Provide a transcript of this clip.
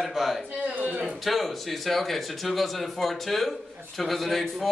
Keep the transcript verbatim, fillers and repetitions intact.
By? Two. Two. So you say, okay, so two goes into four, two, two goes into eight, four.